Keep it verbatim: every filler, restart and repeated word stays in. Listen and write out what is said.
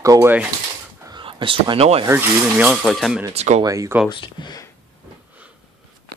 Go away. I, sw I know I heard you. You've been meowing for like ten minutes. Go away, you ghost.